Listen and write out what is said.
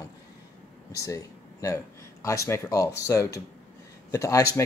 Let me see. No, ice maker off. So to put the ice maker